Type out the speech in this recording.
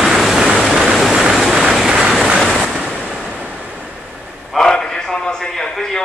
まもなく13番線には9時